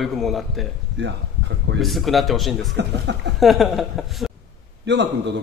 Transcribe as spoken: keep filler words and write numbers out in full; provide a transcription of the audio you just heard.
よくもなって、いや、かっこいい。薄くなってほしいんですけどね。龍馬君と。